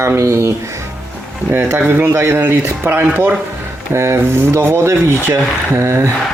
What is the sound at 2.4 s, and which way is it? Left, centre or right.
Speech, right.